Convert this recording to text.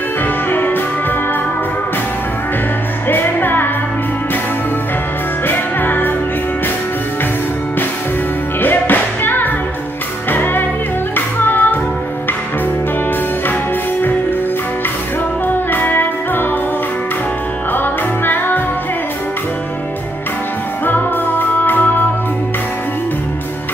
Stand by me, stand by me. If the sky that you look upon should crumble and fall, all the mountains should fall to the sea.